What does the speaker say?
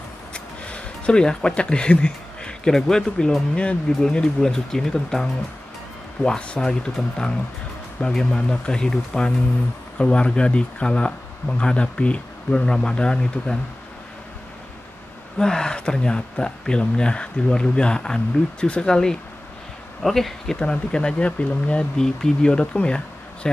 Seru ya, kocak deh ini. Kira gue itu filmnya judulnya Di Bulan Suci ini tentang puasa gitu, tentang bagaimana kehidupan keluarga di kala menghadapi bulan Ramadan gitu kan. Wah, ternyata filmnya di luar dugaan, lucu sekali. Oke, kita nantikan aja filmnya di vidio.com ya. Saya